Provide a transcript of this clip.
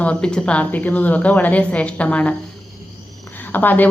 സമർപ്പിച്ച് പ്രാർത്ഥിക്കുന്നതുമൊക്കെ വളരെ ശ്രേഷ്ഠമാണ്. അപ്പോൾ അതേപോലെ.